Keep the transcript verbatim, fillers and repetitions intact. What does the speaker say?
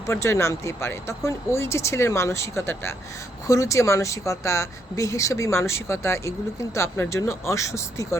বিপর্যয় নামতেই পারে। তখন ওই যে ছেলের মানসিকতাটা, খরুচে মানসিকতা, বেহিসাবি মানসিকতা, এগুলো কিন্তু আপনার জন্য অস্বস্তিকর।